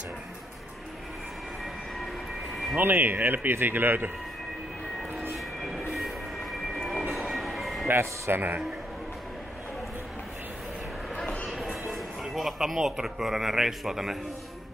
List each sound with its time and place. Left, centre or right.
2.8 s speech: right
5.3 s vehicle: centre
6.8 s music: centre
7.9 s speech: right
11.4 s train: centre
11.9 s speech: centre